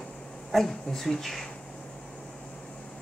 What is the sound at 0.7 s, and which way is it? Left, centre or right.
Speech, centre.